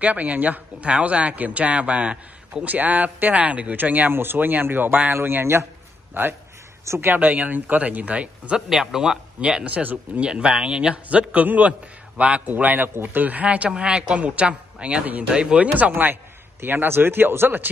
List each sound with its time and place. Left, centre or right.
0.0 s speech: right
8.6 s speech: centre
9.4 s speech: centre
10.3 s speech: centre
15.9 s speech: right